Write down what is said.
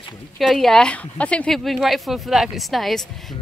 Yeah, I think people have been grateful for that if it stays.